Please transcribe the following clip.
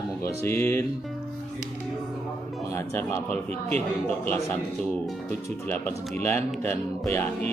Mukosin mengajar mapel fikih untuk kelas 1, 7, 8, 9 dan PAI.